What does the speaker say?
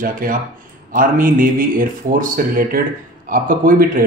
जाके आप army, navy, air force से रिलेटेड आपका कोई भी ट्रेड।